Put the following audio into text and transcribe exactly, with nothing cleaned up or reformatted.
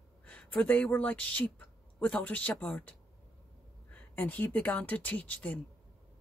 For they were like sheep without a shepherd. And he began to teach them.